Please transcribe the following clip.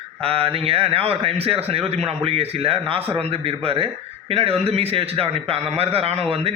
நீங்கள் ஞாபகம் இருக்கா, எம்சிஆர்எஸ் 23ஆம் புலிகேசியில் நாசர் வந்து இப்படி இருப்பார், பின்னாடி வந்து மீசையை வச்சுட்டு அவன் நிற்பேன். அந்த மாதிரி தான் ராணுவ வந்து.